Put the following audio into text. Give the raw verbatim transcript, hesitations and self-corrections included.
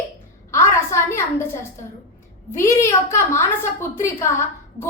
ఆ రసాన్ని అందచేస్తారు. వీరి యొక్క మానస పుత్రిక.